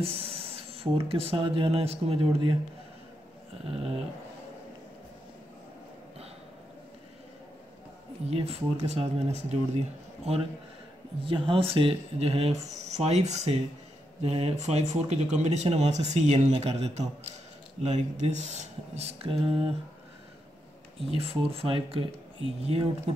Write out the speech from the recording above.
4 के साथ जो है ना इसको मैं जोड़ दिया, ये 4 के साथ मैंने इसे जोड़ दिया, और यहाँ से जो है 5 से जो है 5 4 के जो कॉम्बिनेशन है वहाँ से CN में कर देता हूँ लाइक this. इसका ये 4 5 का ये आउटपुट।